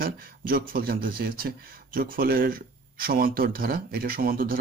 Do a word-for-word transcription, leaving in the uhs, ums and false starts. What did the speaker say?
যোগফল জানতে চেয়েছে। যোগফলের সমান্তর ধারা, এটা সমান্তর ধারা।